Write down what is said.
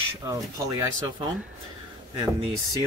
Of polyiso foam, and the